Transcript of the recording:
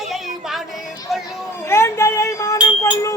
மானு கொள்ளும். வேங்கையை மானும் கொள்ளும்.